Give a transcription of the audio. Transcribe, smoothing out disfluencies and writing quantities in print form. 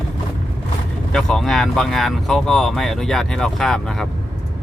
เจ้าของงานบางงานเขาก็ไม่อนุญาตให้เราข้ามนะครับ